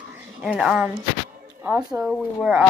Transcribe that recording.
And also we were